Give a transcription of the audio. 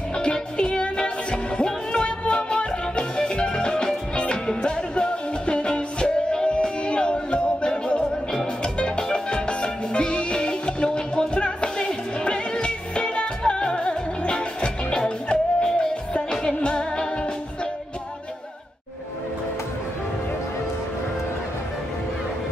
Que tienes un nuevo amor. Sin embargo, te deseo lo mejor. Si en mí no encontraste felicidad, tal vez alguien más te la dará.